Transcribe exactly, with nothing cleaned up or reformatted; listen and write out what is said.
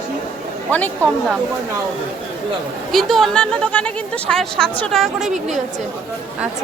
অনেক কম দাম, কিন্তু অন্যান্য দোকানে কিন্তু সাড়ে সাতশো টাকা করে বিক্রি হচ্ছে। আচ্ছা।